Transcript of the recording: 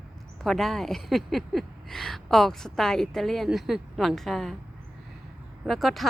พอได้ ออกสไตล์อิตาเลียน หลังคา แล้วก็ท